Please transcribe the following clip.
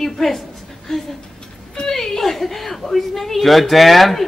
Presents. Three. Good, Dan?